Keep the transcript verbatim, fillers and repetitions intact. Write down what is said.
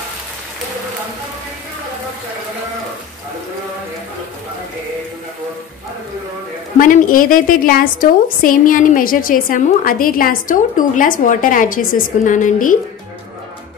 మనం ఏదైతే గ్లాస్తో సేమియాని మెజర్ చేసామో అదే గ్లాస్తో two glass water add చేసేసుకున్నానండి.